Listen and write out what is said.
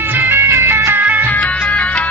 (no speech)